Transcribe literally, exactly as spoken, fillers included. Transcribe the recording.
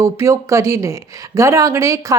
ઉપયોગ કરીને ઘર આંગણે.